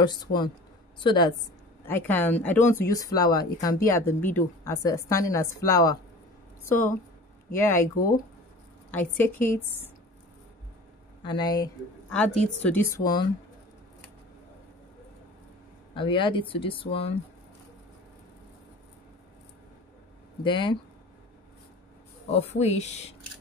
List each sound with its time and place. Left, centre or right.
0.0 s a woman's voice: centre
8.9 s a woman's voice: centre
11.2 s a woman's voice: centre
15.9 s speech: centre
20.4 s a woman's voice: centre
22.3 s speech: left